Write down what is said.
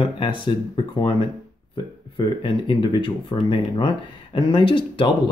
Acid requirement for an individual, for a man, right? And they just double